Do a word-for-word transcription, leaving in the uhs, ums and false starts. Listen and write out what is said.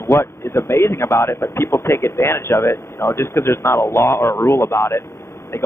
What is amazing about it, but people take advantage of it, you know, just 'cause there's not a law or a rule about it, they go,